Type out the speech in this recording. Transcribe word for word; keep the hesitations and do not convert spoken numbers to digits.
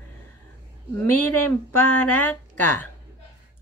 Miren para acá.